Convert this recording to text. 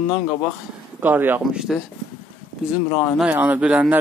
Bundan qabaq qar yağmışdı. Bizim rayona, yəni bilənlər.